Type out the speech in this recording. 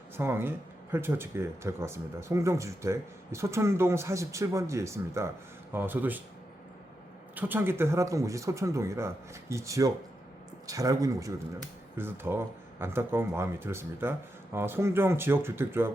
상황이 펼쳐지게 될 것 같습니다. 송정지주택 소촌동 47번지에 있습니다. 저도 초창기 때 살았던 곳이 소촌동이라 이 지역 잘 알고 있는 곳이거든요. 그래서 더 안타까운 마음이 들었습니다. 송정 지역주택조합.